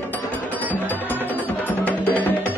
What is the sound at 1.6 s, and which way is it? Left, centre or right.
Wood block, left.